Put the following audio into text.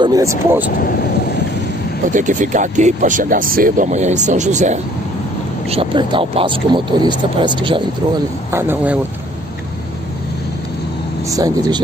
Dormir nesse posto. Vou ter que ficar aqui para chegar cedo amanhã em São José. Deixa eu apertar o passo que o motorista parece que já entrou ali. Ah, não, é outro. Sangue de Jesus.